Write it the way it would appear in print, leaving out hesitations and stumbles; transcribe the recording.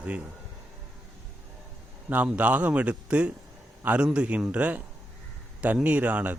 நாம் தாகமெடுத்து அருந்துகின்ற தண்ணீரானது.